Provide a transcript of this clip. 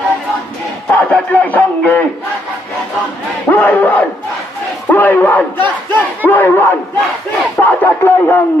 Ta chaklai songgi. We want, we want, we want. Ta chaklai songgi.